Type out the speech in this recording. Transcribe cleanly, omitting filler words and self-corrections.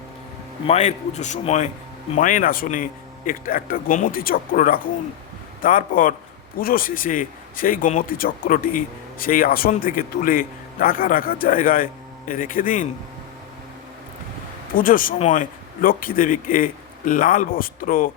মায়ের পুজোর সময় মায়ের আসনে একটা একটা গোমতী চক্র রাখুন। তারপর পুজো শেষে সেই গোমতী চক্রটি সেই আসন থেকে তুলে টাকা রাখার জায়গায় রেখে দিন। পুজোর সময় লক্ষ্মী দেবীকে লাল বস্ত্র।